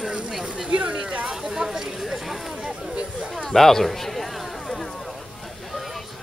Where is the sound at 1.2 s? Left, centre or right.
Centre.